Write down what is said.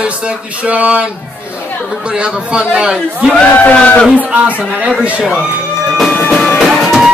Thank you, Sean. Everybody have a fun night. Give it up for Uncle. He's awesome at every show.